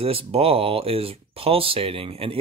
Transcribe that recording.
This ball is pulsating, and